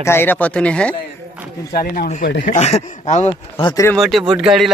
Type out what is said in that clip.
कायरा पतुनी है। चाली ना पडे। हम हतरी मोठी बुट गाडी।